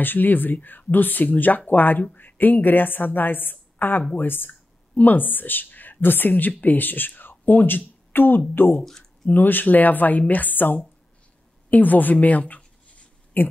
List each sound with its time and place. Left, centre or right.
0.0 s a woman's voice: left
8.8 s speech: centre
9.3 s a woman's voice: left
11.7 s a sound: left